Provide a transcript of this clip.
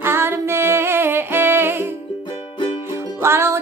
Out of me. Why don't